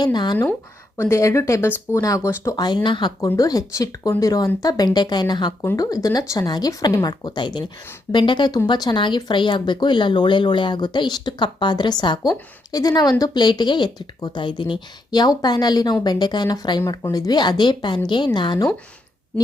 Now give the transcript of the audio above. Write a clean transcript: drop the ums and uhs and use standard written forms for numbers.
ನಾನು ಒಂದು 2 table spoon ಆಗುವಷ್ಟು ಆಯಿಲ್ನ ಹಾಕ್ಕೊಂಡು, ಹೆಚ್ಚಿಟ್ಕೊಂಡಿರೋವಂಥ ಬೆಂಡೆಕಾಯಿನ ಹಾಕ್ಕೊಂಡು ಇದನ್ನು ಚೆನ್ನಾಗಿ ಫ್ರೈ ಮಾಡ್ಕೋತಾ ಇದ್ದೀನಿ. ಬೆಂಡೆಕಾಯಿ ತುಂಬ ಚೆನ್ನಾಗಿ ಫ್ರೈ ಆಗಬೇಕು, ಇಲ್ಲ ಲೋಳೆ ಲೋಳೆ ಆಗುತ್ತೆ. ಇಷ್ಟು ಕಪ್ಪಾದರೆ ಸಾಕು. ಇದನ್ನು ಒಂದು ಪ್ಲೇಟಿಗೆ ಎತ್ತಿಟ್ಕೋತಾ ಇದ್ದೀನಿ. ಯಾವ ಪ್ಯಾನಲ್ಲಿ ನಾವು ಬೆಂಡೆಕಾಯಿನ ಫ್ರೈ ಮಾಡ್ಕೊಂಡಿದ್ವಿ, ಅದೇ ಪ್ಯಾನ್ಗೆ ನಾನು